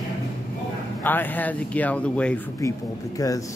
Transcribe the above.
I had to get out of the way for people because